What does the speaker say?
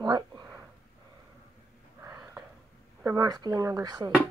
What? There must be another save.